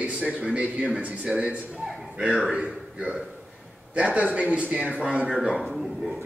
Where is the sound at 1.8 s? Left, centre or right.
Centre.